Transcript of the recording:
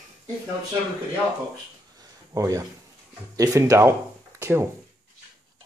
If not, just have a look at the art box. Oh yeah. If in doubt, kill.